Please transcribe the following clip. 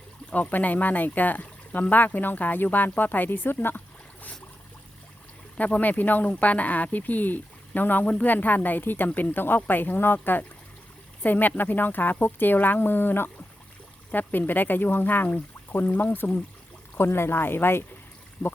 ออกไปไหนมาไหนก็ลำบากพี่น้องค่ะอยู่บ้านปลอดภัยที่สุดเนาะ ถ้าพ่อแม่พี่น้องลุงป้าน้าอาพี่ๆน้องๆเพื่อนๆท่านใดที่จำเป็นต้องออกไปข้างนอกก็ ใส่แมสนะพี่น้องค่ะพกเจลล้างมือเนาะ ถ้าเป็นไปได้ก็อยู่ห่างๆคนม่องซุมคนหลายๆไว้ บ่